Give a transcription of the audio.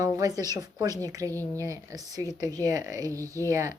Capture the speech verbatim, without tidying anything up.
На увазі, що в кожній країні світу є, є.